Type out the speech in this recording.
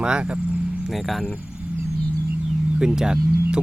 ม้าครับในการ ขึ้นจากทุ่ง